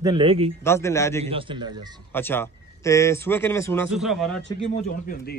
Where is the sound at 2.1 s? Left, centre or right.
Centre.